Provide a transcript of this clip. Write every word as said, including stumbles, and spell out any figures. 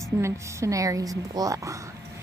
Missionaries, blah.